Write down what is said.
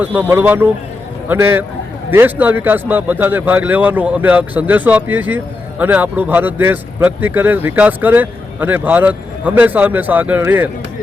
મળવાનું અને દેશના વિકાસમાં બધાને ભાગ લેવાનો અમે આ સંદેશો આપીએ છીએ અને આપણું ભારત દેશ પ્રગતિ કરે, વિકાસ કરે અને ભારત હંમેશા હંમેશા આગળ રહે.